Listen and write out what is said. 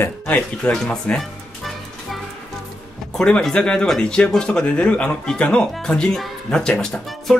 はい、いただきますね。これは居酒屋とかで一夜干しとかで出るあのイカの感じになっちゃいました。それ。